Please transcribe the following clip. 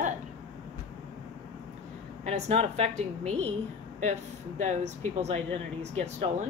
And it's not affecting me if those people's identities get stolen.